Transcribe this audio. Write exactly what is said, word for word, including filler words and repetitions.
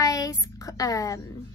Um,